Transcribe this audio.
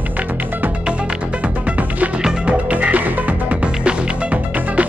(no speech)